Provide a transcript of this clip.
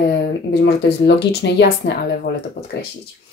Być może to jest logiczne i jasne, ale wolę to podkreślić.